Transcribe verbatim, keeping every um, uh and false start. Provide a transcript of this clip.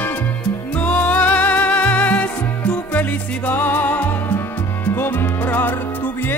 No es tu felicidad comprar tu bien.